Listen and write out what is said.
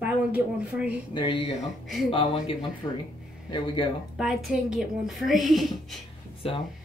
Buy one, get one free. There you go. Buy one, get one free. There we go. Buy 10, get one free. So.